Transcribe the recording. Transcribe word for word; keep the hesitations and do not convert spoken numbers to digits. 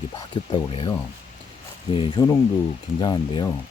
바뀌었다고 그래요. 예, 효능도 굉장한데요.